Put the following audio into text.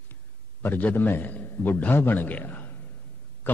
پر جد میں بڈھا بن گیا۔